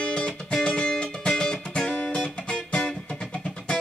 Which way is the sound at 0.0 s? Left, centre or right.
Left.